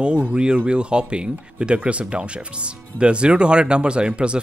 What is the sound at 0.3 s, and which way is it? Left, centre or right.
Speech, right.